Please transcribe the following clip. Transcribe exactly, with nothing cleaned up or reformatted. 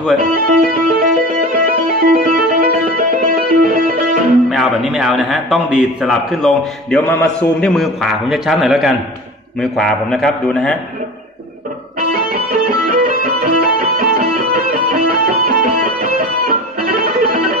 ด้วย ไม่เอาแบบนี้ไม่เอานะฮะต้องดีดสลับขึ้นลงเดี๋ยวมามาซูมที่มือขวาผมจะชัดหน่อยแล้วกัน มือขวาผมนะครับดูนะฮะ